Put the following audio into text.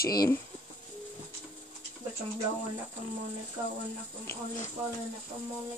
But I'm blowing up, I'm only going up, I'm only falling up, I'm only.